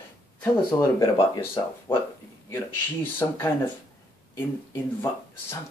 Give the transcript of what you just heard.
Tell us a little bit about yourself. What, you know, she's some kind of some.